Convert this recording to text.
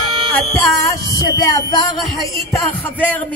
אתה שבעבר היית חבר.